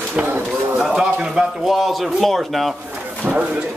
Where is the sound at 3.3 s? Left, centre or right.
Centre.